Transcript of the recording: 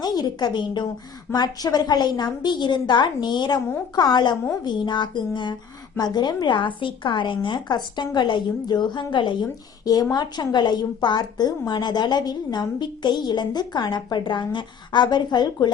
இருக்க வேண்டும். மற்றவர்களை நம்பி இருந்தா நேரமும் காலமும் வீணாகுங்க. மகரம் ராசிக்காரங்க கஷ்டங்களையும் துரோகங்களையும் ஏமாற்றங்களையும் பார்த்து மனதளவில் நம்பிக்கை இழந்து காணப்படுறாங்க. அவர்கள்.